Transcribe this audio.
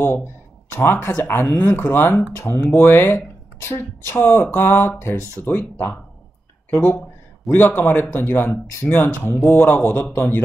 정확하지 않는 그러한 정보의 출처가 될 수도 있다. 결국 우리가 아까 말했던 이러한 중요한 정보라고 얻었던.